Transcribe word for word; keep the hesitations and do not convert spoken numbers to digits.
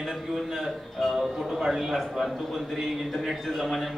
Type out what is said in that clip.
मेहनत घेऊन फोटो काढलेला असतो आणि तो कोणतरी इंटरनेटच्या जमान्यामध्ये.